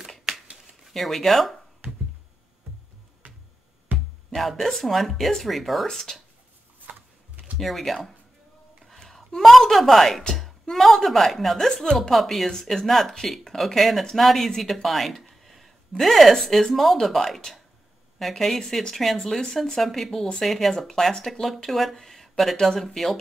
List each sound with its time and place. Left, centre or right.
0.8 s a woman's voice: centre
3.9 s music: right
4.3 s a woman's voice: centre
7.5 s a woman's voice: centre
8.8 s a sound: centre
9.3 s a woman's voice: centre